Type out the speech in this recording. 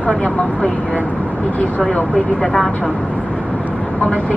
和联盟会员以及所有贵宾的搭乘。我们随。